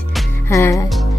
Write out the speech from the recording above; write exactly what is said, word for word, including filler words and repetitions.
হ্যাঁ।